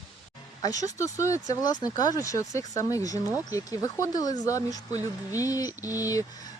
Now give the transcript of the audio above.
А що стосується, власне кажучи, оцих самих жінок, які виходили заміж по любві і